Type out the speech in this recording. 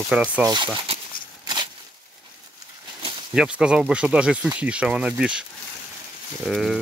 Красавця. Я б сказав би, що навіть сухіша, вона більш.